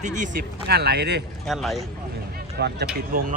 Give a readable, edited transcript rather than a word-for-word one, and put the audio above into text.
ที่ 20 งานไหลดิ งานไหล ก่อนจะปิดวงเนาะ